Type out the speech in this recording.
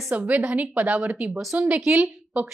संवैधानिक पदावरती बसून देखील पक्ष.